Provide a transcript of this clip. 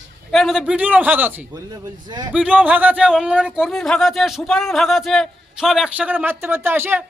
এর মধ্যে বিডিওরও ভাগ আছে, বিডিও ভাগ আছে, অঙ্গনওয়াড়ি কর্মীর ভাগ আছে, সুপারের ভাগ আছে, সব একসঙ্গে মারতে মারতে আসে।